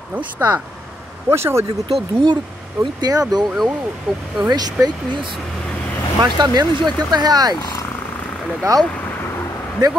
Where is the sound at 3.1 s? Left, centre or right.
Right.